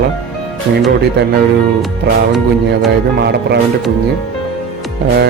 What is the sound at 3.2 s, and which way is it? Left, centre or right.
Speech, right.